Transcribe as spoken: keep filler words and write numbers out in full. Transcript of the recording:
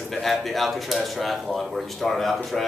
The, at the Alcatraz Triathlon, where you start at Alcatraz.